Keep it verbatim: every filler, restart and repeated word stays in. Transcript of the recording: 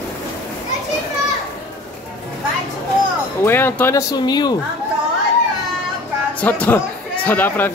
Vai de novo. Ué, a Antônia sumiu. Antônia, só, tô, só dá pra ver.